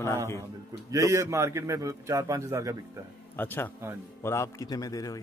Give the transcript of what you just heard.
हाँ, बिल्कुल, यही है मार्केट में 4-5 हजार का बिकता है। अच्छा। हाँ जी। और आप कितने में दे रहे हो?